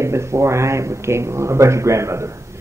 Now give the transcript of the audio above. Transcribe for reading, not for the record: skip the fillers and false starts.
Before I ever came along. What about your grandmother?